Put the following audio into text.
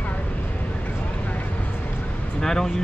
And I don't